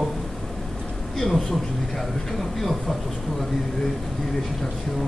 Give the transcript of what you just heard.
Io non so giudicare, perché io ho fatto scuola di recitazione.